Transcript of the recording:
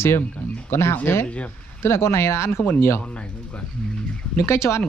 Xiêm. Con nào cũng thế. Tức là con này là ăn không còn nhiều. Con này cũng cần. Nhưng cách cho ăn.